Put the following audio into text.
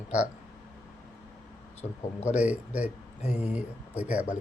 พระ ส่วนผมก็ได้ให้เผยแผ่บาร